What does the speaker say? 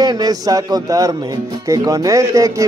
Vienes a contarme que con él te